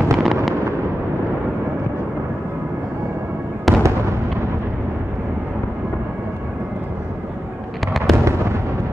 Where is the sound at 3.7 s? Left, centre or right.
Centre.